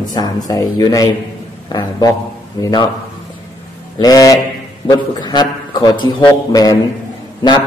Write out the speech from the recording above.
3 ໃສ່ຢູ່ໃນບລັອກນີ້ເນາະ. ແລະ ບົດຝຶກຫັດຂໍ້ທີ 6 ແມ່ນນັ